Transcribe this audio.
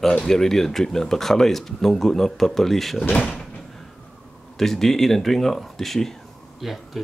Get ready to drip, yeah. But color is no good, not purplish. Then. Did you eat and drink out? Did she? Yeah.